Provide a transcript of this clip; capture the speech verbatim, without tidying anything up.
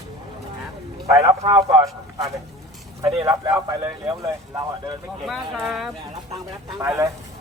ไปรับข้าวก่อนไปเลยไม่ได้รับแล้วไปเลยเลี้ยวเลย เราอ่ะเดินไม่เก่ง มากครับ รับตังค์ไปรับตังค์ ไปเลย